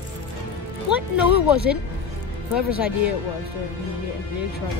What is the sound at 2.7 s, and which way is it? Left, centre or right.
Speech, centre.